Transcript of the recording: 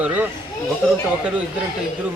ఒకరుంటే ఒకరు, ఇద్దరుంటే ఇద్దరు.